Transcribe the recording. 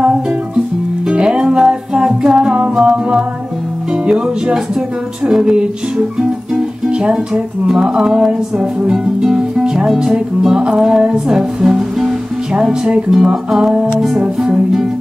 And life I got all my life, you're just too good to be true. Can't take my eyes off you. Can't take my eyes off you. Can't take my eyes off you.